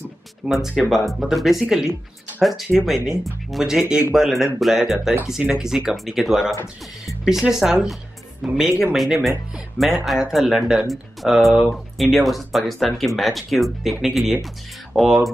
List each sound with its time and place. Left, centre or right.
0.5 s speech: centre
6.5 s speech: left
7.2 s speech: centre